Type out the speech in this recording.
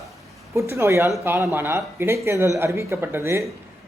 புற்றுநோயால் காலமானார். இடைத்தேர்தல் அறிவிக்கப்பட்டது.